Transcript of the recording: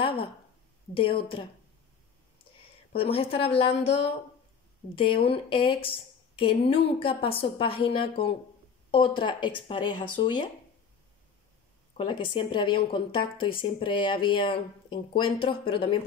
De otra. Podemos estar hablando de un ex que nunca pasó página con otra expareja suya, con la que siempre había un contacto y siempre había encuentros, pero también